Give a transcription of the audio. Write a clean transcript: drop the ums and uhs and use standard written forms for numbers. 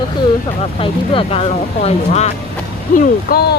ก็คือสำหรับใครที่เบื่อการรอคอยหรือว่า หิวก็